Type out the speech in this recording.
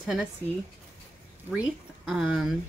Tennessee wreath.